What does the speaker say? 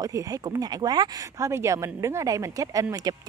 Thì thấy cũng ngại quá. Thôi bây giờ mình đứng ở đây mình check in, mình chụp.